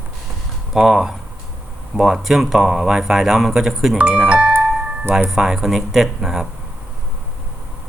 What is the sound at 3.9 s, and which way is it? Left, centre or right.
Speech, right.